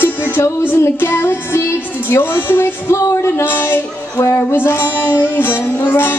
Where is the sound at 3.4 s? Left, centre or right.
Left.